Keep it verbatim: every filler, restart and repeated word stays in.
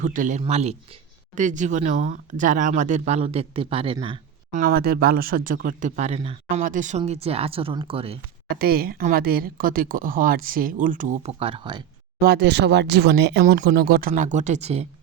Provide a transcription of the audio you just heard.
হোটেলের মালিক। আমাদের জীবনেও যারা আমাদের ভালো দেখতে পারে না, আমাদের ভালো সহ্য করতে পারে না, আমাদের সঙ্গে যে আচরণ করে তাতে আমাদের ক্ষতি হওয়ার চেয়ে উল্টো উপকার হয়। আমাদের সবার জীবনে এমন কোনো ঘটনা ঘটেছে।